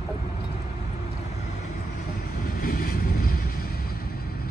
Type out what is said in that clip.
(no speech)